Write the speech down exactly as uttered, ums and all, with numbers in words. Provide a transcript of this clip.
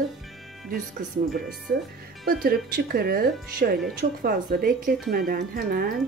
Düz kısmı burası. Batırıp çıkarıp şöyle çok fazla bekletmeden hemen.